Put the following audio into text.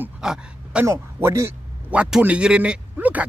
Ah, ɛna wɔde wato ne yere ne look at.